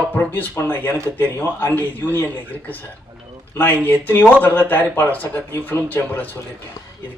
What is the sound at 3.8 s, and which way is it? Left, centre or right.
Speech, left.